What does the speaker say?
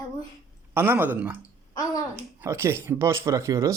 Anlamadın mı? Anlamadım. Okey, boş bırakıyoruz.